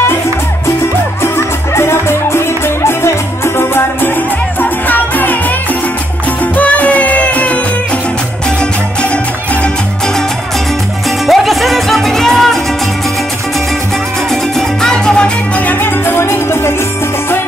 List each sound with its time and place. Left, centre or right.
1.2 s music: left
4.6 s music: left
6.4 s music: left
11.1 s music: centre
14.3 s music: centre; by 16.7 s left